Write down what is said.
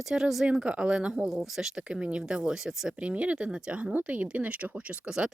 Ця резинка, але на голову все ж таки мені вдалося це приміряти, натягнути. Єдине, що хочу сказати,